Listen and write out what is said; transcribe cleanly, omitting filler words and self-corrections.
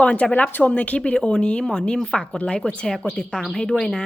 ก่อนจะไปรับชมในคลิปวิดีโอนี้หมอนิ่มฝากกดไลค์กดแชร์กดติดตามให้ด้วยนะ